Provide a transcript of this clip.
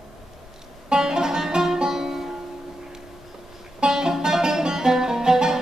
(no speech)